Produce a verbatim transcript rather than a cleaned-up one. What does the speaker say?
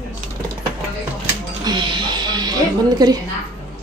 Манна көрүй.